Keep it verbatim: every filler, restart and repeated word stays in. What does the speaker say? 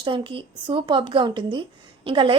టైంకి సూపర్గా ఉంటుంది. ఇంకా.